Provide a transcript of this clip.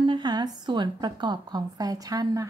นะคะ ส่วนประกอบของแฟชั่นนะ